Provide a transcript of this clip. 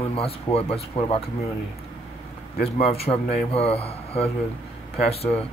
Only my support, but support of our community. This month, Trump named her husband, Pastor